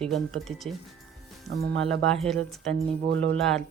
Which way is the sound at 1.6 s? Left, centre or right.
Right.